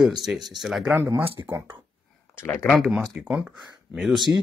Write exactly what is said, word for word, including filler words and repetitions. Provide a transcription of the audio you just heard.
C'est c'est la grande masse qui compte, c'est la grande masse qui compte, mais aussi.